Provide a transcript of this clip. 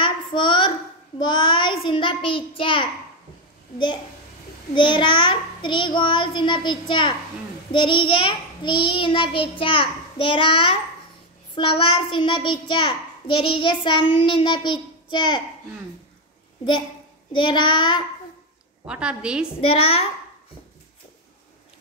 Are four boys in the picture. There are three girls in the picture. There is a tree in the picture. There are flowers in the picture. There is a sun in the picture. There are What are these? There are.